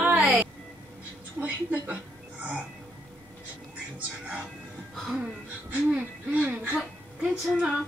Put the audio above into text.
조금만 힘내봐. 괜찮아. 괜찮아.